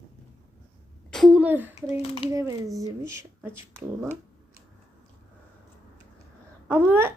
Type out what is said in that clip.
Tuğla rengine benzemiş. Açık tuğla. Ama ben